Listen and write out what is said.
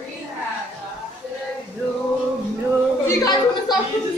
No, no. Do you guys want to start?